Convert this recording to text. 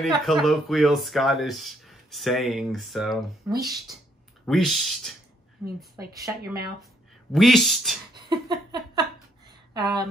Colloquial Scottish sayings, so. Wheesht. Wheesht. Means like shut your mouth. Wheesht.